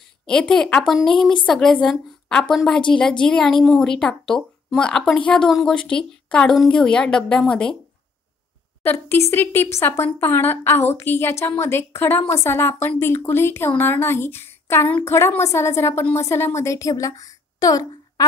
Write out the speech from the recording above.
येथे आपण नेहमी सगळेजण आपण भाजीला जिरे आणि मोहरी टाकतो, मग आपण ह्या दोन गोष्टी काढून घेऊया डब्यामध्ये. तर तिसरी टिप्स आपण पाहणार आहोत की याच्यामध्ये खडा मसाला आपण बिलकुलही ठेवणार नाही, कारण खडा मसाला जर आपण मसाल्यामध्ये ठेवला तर